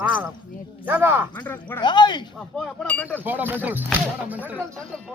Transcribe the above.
ஏங்க? ஏய், போடா மென்டல். போடா மென்டல், போடா மென்டல். மென்டல்.